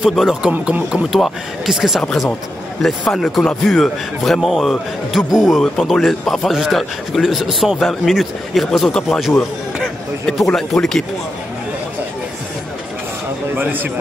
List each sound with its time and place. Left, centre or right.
0.1 s a man's voice: centre
0.4 s speech: centre
1.1 s a man's voice: centre
5.6 s a man's voice: centre
13.6 s a man's voice: right